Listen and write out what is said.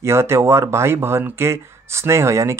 यह त्यौहार भाई बहन के स्नेह यानी।